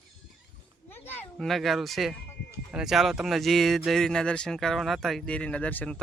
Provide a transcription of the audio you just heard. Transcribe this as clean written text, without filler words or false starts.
નગારું છે. અને ચાલો, તમને જે દેરીના દર્શન કરવાના હતા એ દેરીના દર્શન.